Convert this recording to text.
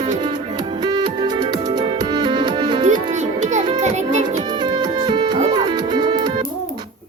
Yükleyeyim, bir tane karakter geliyor.